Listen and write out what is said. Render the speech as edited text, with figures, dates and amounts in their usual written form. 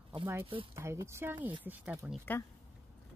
엄마의 또 다육이 취향이 있으시다 보니까.